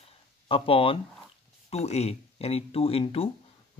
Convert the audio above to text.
Upon 2a यानी 2 into.